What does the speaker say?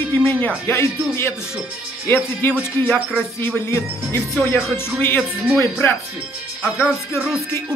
Меня, я иду в это что? Эти девочки, я красивый лет, и все, я хочу, и это мой братство. Афганский, русский.